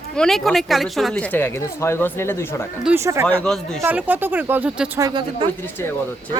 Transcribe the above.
অনেক অনেক কালেকশন আছে। 40 টাকা, কিন্তু 6 গজ নিলে 200 টাকা। 200 টাকা। 6 গজ 200। তাহলে কত করে গজ হচ্ছে 6 গজের দাম? 35 টাকা গজ হচ্ছে।